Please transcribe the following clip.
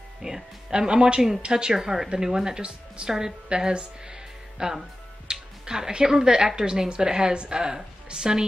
Yeah. I'm watching Touch Your Heart, the new one that just started, that has, God, I can't remember the actors' names, but it has Sunny.